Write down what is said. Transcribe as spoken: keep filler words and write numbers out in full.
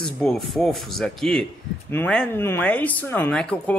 Bolos fofos aqui, não é, não é isso não, não é que eu coloquei.